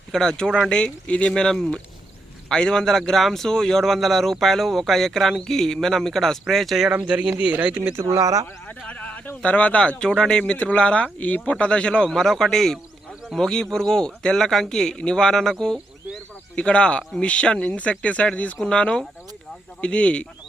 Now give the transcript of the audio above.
ఇక్కడ చూడండి, ఇది మనం 500 గ్రామ్స్ 700 రూపాయలు ఒక ఎకరానికి మనం ఇక్కడ స్ప్రే చేయడం జరిగింది రైతు మిత్రులారా. తర్వాత చూడండి మిత్రులారా, ఈ పొట్ట దశలో మరొకటి మొగి పురుగు తెల్ల కంకి నివారణకు ఇక్కడ మిషన్ ఇన్సెక్టిసైడ్ తీసుకున్నాను. ఇది.